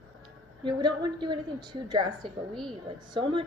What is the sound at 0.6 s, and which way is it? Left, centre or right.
A woman's voice, centre.